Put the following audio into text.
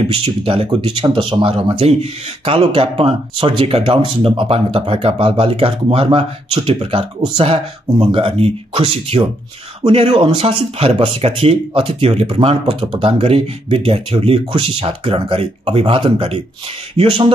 विश्वविद्यालयको दीक्षान्त समारोहमा चाहिँ कालो क्यापमा सजिएका डाउन सिन्ड्रोम अपाङ्गता भएका बालबालिकाहरूको मुहारमा छुट्टै प्रकारको उत्साह, उमङ्ग अनि खुसी थियो। उनीहरू अनुशासित भएर बसेका थिए। अतिथिहरूले प्रमाणपत्र प्रदान गरे, विद्यार्थीहरूले खुसी साथ ग्रहण गरे, अभिवादन गरे। यो सन्दर्भ।